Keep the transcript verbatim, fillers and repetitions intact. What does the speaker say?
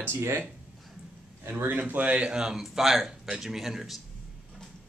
T A, and we're gonna play um, Fire by Jimi Hendrix.